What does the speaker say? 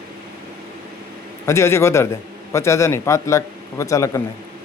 હજી હજી વધારે દે. 50,000 નહીં, 5 લાખ, 50 લાખ કરી નાખ.